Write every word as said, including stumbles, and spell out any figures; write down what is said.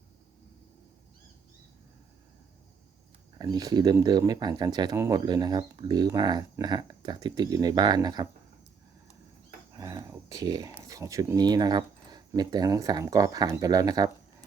อันนี้คือเดิมๆไม่ผ่านการใช้ทั้งหมดเลยนะครับหรือมานะฮะจากที่ติดอยู่ในบ้านนะครับ โอเคของชุดนี้นะครับ เม็ดแตงทั้งสามก็ผ่านไปแล้วนะครับ